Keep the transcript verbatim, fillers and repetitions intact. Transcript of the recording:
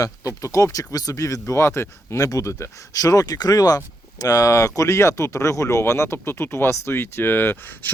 Тобто копчик ви собі відбивати не будете. Широкі крила, е, колія тут регульована, тобто тут у вас стоїть е,